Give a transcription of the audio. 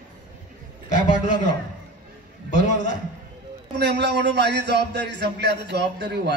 काय पांडुरंगराव, बरोबर ना? नेमला म्हणून माझी जबाबदारी संपली, आता जबाबदारी.